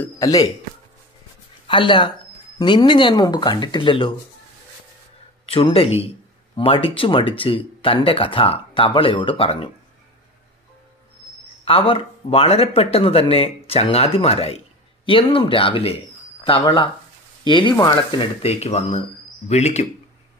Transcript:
അല്ലേ? അല്ല, നിന്നെ ഞാൻ മുമ്പ് കണ്ടിട്ടില്ലല്ലോ. ചുണ്ടലി മടിച്ചു മടിച്ച് തന്റെ കഥ തവളയോട് പറഞ്ഞു. അവർ വളരെ പെട്ടെന്ന് തന്നെ ചങ്ങാതിമാരായി. എന്നും രാവിലെ തവള എലിമാളത്തിനടുത്തേക്ക് വന്ന് വിളിക്കും.